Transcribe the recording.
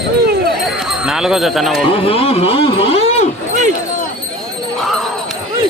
నాలుగో జతన. ఆహా.